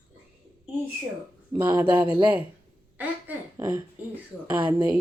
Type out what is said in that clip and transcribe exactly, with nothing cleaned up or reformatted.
ഈശോ. മാതാവല്ലേ? ആ. ആ. ഈശോ. ആ, എന്നാ.